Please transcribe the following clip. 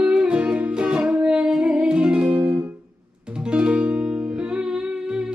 You're ready.